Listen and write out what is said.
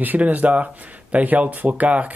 Geschiedenis daar bij geld voor elkaar.